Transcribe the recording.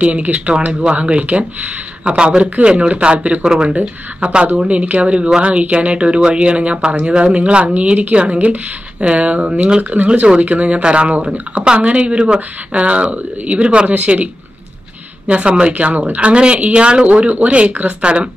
എനിക്കിഷ്ടമാണ് വിവാഹം കഴിക്കാൻ. അപ്പോൾ അവർക്ക് എന്നോട് താല്പര്യക്കുറവുണ്ട്. അപ്പോൾ അതുകൊണ്ട് എനിക്ക് അവർ വിവാഹം കഴിക്കാനായിട്ട് ഒരു വഴിയാണ് ഞാൻ പറഞ്ഞത്. അത് നിങ്ങൾ അംഗീകരിക്കുകയാണെങ്കിൽ നിങ്ങൾ ചോദിക്കുന്നത് ഞാൻ തരാമെന്ന് പറഞ്ഞു. അപ്പോൾ അങ്ങനെ ഇവർ പറഞ്ഞു ശരി, ഞാൻ സമ്മതിക്കാമെന്ന് പറഞ്ഞു. അങ്ങനെ ഇയാൾ ഒരു ഏക്കർ സ്ഥലം